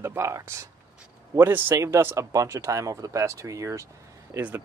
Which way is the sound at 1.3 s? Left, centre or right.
Right.